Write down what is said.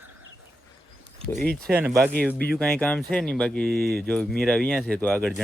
તો એ જ છે ને, બાકી બીજું કાંઈ કામ છે નહીં. બાકી જો મીરા વિયા છે તો આગળ.